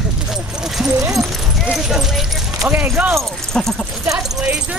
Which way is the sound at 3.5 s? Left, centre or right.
Centre.